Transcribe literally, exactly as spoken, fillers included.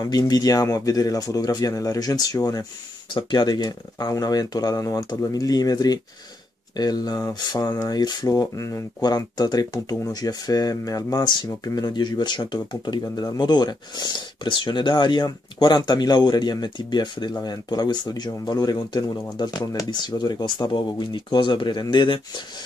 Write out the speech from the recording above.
Vi invitiamo a vedere la fotografia nella recensione. Sappiate che ha una ventola da novantadue millimetri, il fan airflow quarantatré punto uno C F M al massimo, più o meno dieci per cento che appunto dipende dal motore, pressione d'aria, quarantamila ore di M T B F della ventola. Questo diciamo è un valore contenuto, ma d'altronde il dissipatore costa poco, quindi cosa pretendete?